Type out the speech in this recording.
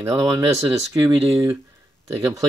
The only one missing is Scooby-Doo, the Complete.